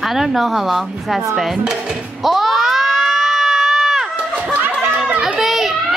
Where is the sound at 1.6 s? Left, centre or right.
Centre.